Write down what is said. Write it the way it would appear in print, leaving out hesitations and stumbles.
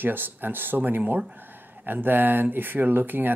and so many more. And then if you're looking at